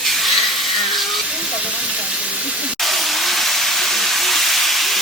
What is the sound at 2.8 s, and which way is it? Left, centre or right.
Steam, centre.